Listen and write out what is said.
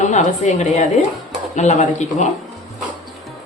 அவசியம் கிடையாது. நல்லா வதக்கிக்குவோம்.